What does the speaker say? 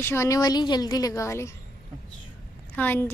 आने वाली, जल्दी लगा ले। हाँ जी।